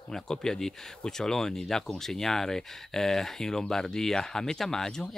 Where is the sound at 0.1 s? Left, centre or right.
Centre.